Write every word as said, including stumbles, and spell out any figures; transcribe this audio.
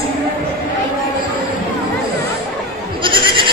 (no speech)